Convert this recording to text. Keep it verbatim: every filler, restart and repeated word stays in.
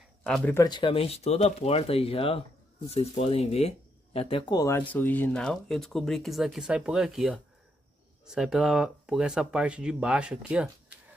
Abri praticamente toda a porta aí já, ó. Vocês podem ver. É até colado isso original. Eu descobri que isso aqui sai por aqui, ó. Sai pela, por essa parte de baixo aqui, ó.